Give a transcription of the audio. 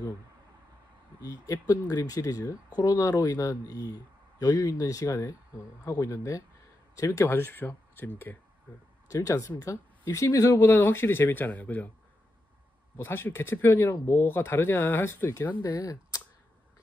이 예쁜 그림 시리즈 코로나로 인한 이 여유 있는 시간에 하고 있는데 재밌게 봐주십시오. 재밌게. 재밌지 않습니까? 입시미술보다는 확실히 재밌잖아요. 그죠? 뭐 사실 개체 표현이랑 뭐가 다르냐 할 수도 있긴 한데.